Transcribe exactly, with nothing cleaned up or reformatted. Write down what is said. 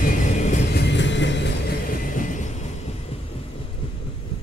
(no speech)